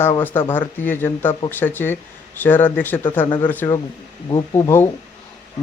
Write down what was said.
वाजता भारतीय जनता पक्षाचे शहराध्यक्ष तथा नगरसेवक गोपूभाऊ.